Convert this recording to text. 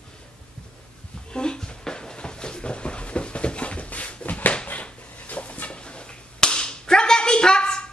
Drop that beat, Pops!